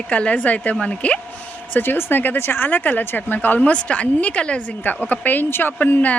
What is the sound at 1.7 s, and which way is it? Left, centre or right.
A woman's voice, left.